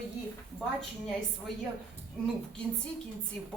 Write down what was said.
Бачення і своє, ну, в кінці кінців.